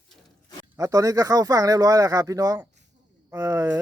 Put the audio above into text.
ตอนนี้ก็เข้าฝั่งเรียบร้อยแล้วครับ พี่น้อง